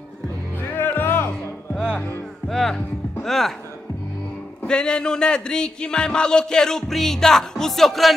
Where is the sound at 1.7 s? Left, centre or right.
Centre.